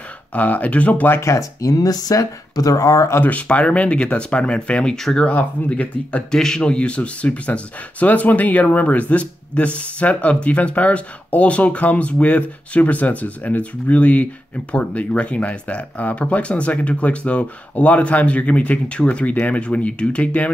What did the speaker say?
There's no Black Cats in this set, but there are other Spider-Man to get that Spider-Man family trigger off of them to get the additional use of Supersenses. So that's one thing you got to remember is this set of defense powers also comes with Supersenses, and it's really important that you recognize that. Perplex on the second two clicks, though, a lot of times you're going to be taking 2 or 3 damage when you do take damage.